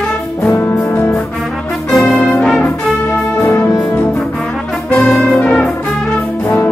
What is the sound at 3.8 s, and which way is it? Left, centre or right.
Brass instrument, left.